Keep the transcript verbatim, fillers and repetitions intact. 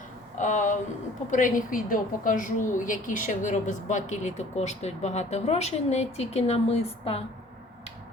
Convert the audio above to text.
В попередніх відео покажу, які ще вироби з бакеліту коштують багато грошей, не тільки намиста.